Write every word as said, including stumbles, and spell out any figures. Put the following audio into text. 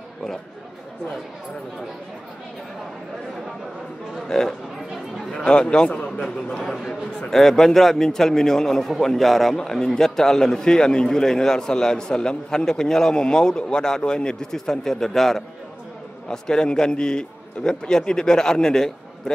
Voilà. E donc e bandiraɓe, min calmini on, onon foof on jarama. Amin jetta Allah no fewi, amin juula e nelaɗo sallah alih w sallam. Hande ko ñalawma mawɗo waɗa ɗo henne district sanitaire de Dara, par ce que eɗen gandi wempeƴere ɗiɗi ɓeere arde nde.